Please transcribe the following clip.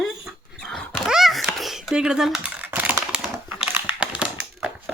ते इकडे चला.